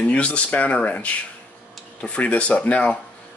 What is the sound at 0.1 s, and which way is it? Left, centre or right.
Speech, left.